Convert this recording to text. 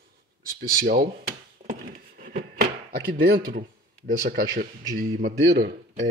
Especial. Aqui dentro dessa caixa de madeira,